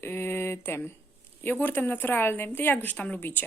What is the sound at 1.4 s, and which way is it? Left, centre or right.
A woman's voice, left.